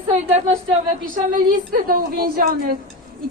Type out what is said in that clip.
Solidarnościowe, piszemy listy do uwięzionych. I